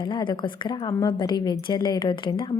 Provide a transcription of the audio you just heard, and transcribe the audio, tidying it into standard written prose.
ಅದಕ್ಕೋಸ್ಕರ ಅಮ್ಮ ಬರೀ ವೆಜ್ಜಲ್ಲೇ ಇರೋದ್ರಿಂದ ಅಮ್ಮ.